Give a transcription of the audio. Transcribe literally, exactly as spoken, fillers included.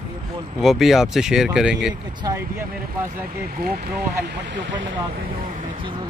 वो भी आपसे शेयर करेंगे। एक अच्छा आइडिया मेरे पास है कि गोप्रो हेलमेट के ऊपर लगा के जो मैचेस।